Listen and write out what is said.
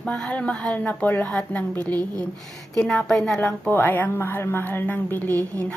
Mahal-mahal na po lahat ng bilihin. Tinapay na lang po ay ang mahal-mahal ng bilihin.